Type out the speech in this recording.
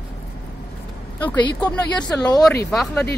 Ok, hier kom nou eers 'n lorry. Wag laat die